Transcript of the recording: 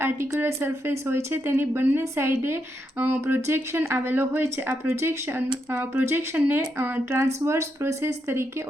આર્ટિક્યુલર surface હોય છે, તેની બંને સાઈડે પ્રોજેક્શન આવેલો હોય છે. આ પ્રોજેક્શનને ટ્રાન્સવર્સ પ્રોસેસ તરીકે.